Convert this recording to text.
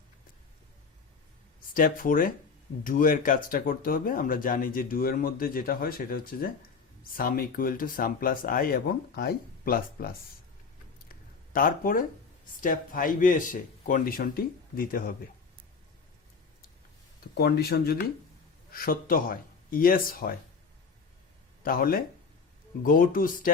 Step ফোরে do এর কাজটা করতে হবে। আমরা জানি যে ডু এর মধ্যে যেটা হয় সেটা হচ্ছে যে sum equal to sum plus I এবং I plus plus. তারপরে স্টেপ ফাইভে এসে কন্ডিশনটি দিতে হবে। তো কন্ডিশন যদি সত্য হয়, ইয়েস হয়, তাহলে go to step.